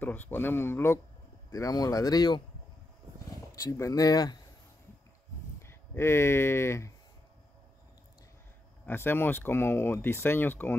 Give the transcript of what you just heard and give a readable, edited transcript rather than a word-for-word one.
Ponemos bloc, tiramos ladrillo, chimenea. Hacemos como diseños con